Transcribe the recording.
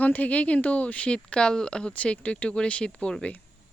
এখন থেকেই কিন্তু শীতকাল হচ্ছে, একটু একটু করে শীত পড়বে।